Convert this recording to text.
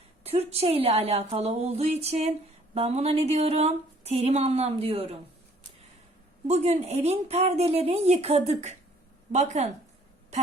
Türkçe ile alakalı olduğu için ben buna ne diyorum? Terim anlam diyorum. Bugün evin perdelerini yıkadık. Bakın.